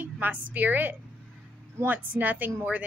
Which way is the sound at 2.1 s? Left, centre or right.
Right.